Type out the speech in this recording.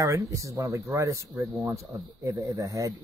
This is one of the greatest red wines I've ever, ever had.